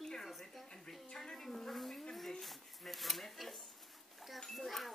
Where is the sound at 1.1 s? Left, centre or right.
Centre.